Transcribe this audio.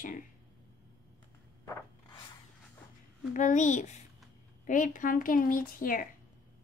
Believe. Great Pumpkin meets here.